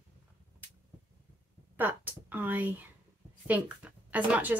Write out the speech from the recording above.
But I think as much as